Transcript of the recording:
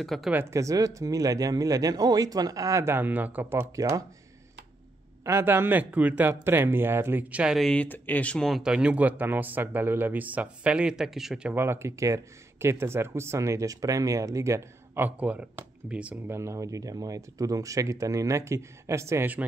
A következőt, mi legyen, mi legyen. Ó, itt van Ádámnak a packja. Ádám megküldte a Premier League cseréit, és mondta, hogy nyugodtan osszak belőle vissza felétek is, hogyha valaki kér 2024-es Premier League-et, akkor bízunk benne, hogy ugye majd tudunk segíteni neki. SCH is.